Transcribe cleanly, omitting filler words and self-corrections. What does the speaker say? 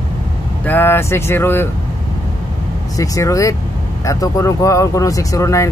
Da 60 608 ato kuno kuhaon kuno 609.